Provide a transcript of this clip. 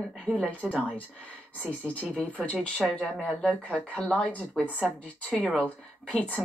Who later died. CCTV footage showed Emealoka collided with 72-year-old Peter